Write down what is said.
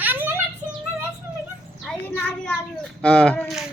అది నాది కాదు. ఆ.